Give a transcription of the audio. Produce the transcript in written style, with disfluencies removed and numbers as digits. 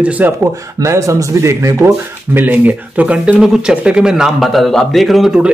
जिससे आपको नए सम्स भी देखने को मिलेंगे। तो कंटेंट में कुछ चैप्टर के मैं नाम बता दूं, आप देख रहे होंगे टोटल।